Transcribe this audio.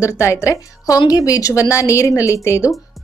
ಉದುರ್ತಾ ಇದ್ರೆ ಹೊಂಗೆ ಬೀಜವನ್ನ ನೀರಿನಲ್ಲಿ ತೇದು.